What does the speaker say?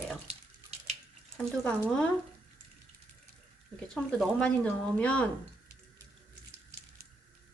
한두 방울. 이렇게 처음부터 너무 많이 넣으면.